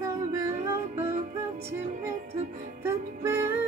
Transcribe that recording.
Will about that will.